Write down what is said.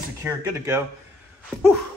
Secure, good to go. Whew.